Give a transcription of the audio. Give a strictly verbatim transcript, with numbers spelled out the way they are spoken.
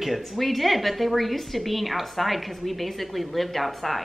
Kids. We did, but they were used to being outside because we basically lived outside.